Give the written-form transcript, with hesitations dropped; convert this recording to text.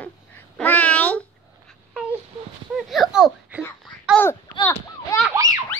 Bye. Oh. Oh. Oh.